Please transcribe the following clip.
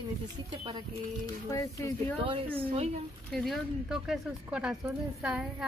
Necesite para que los Pues si Dios, suscriptores oigan. Que Dios toque sus corazones a